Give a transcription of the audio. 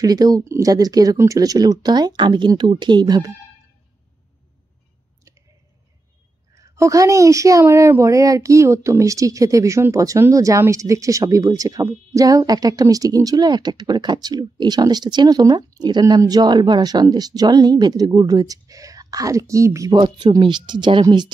সিঁড়িতেও যাদেরকে এরকম চলে চলে উঠতে হয়, আমি কিন্তু উঠি এইভাবে। ওখানে এসে আমার আর বরের আর কি, ওর তো মিষ্টি খেতে ভীষণ পছন্দ, যা মিষ্টি দেখছে সবই বলছে খাবো। যাই হোক, একটা একটা মিষ্টি কিনছিল আর একটা একটা করে খাচ্ছিল। এই সন্দেশটা চেনো তোমরা? এটার নাম জল ভরা সন্দেশ, জল নেই, ভেতরে গুড় রয়েছে। আর কি বিভৎস মিষ্টি, যারা মিষ্টি।